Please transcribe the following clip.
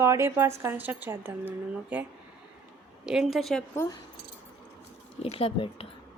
Body parts construct చేద్దాం మనం. Okay, ఏంటో చెప్పు. ఇట్లా పెట్టు.